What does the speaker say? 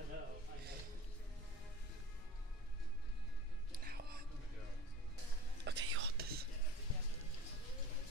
Now what? Okay, you hold this.